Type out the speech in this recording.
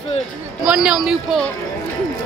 1-0 Newport.